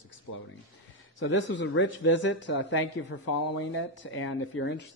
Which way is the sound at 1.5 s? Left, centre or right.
Left.